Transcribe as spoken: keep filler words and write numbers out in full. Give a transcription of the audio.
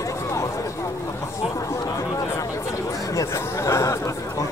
Нет, он.